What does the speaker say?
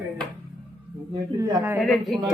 এটা ঠিক।